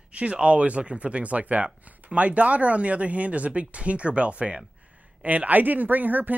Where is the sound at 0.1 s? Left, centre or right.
Right.